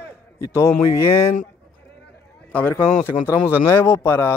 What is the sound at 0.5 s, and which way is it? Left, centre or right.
Speech, left.